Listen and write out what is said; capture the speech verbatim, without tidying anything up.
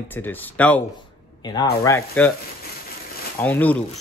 To the stove and I racked up on noodles.